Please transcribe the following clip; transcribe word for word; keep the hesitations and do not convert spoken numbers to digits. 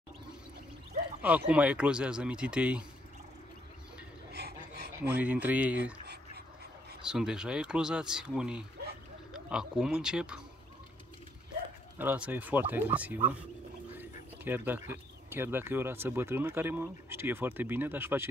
Acum eclozează mititei. Unii dintre ei sunt deja eclozați, unii acum încep. Rața e foarte agresivă, chiar dacă, chiar dacă e o rață bătrână care mă știe foarte bine, dar își face.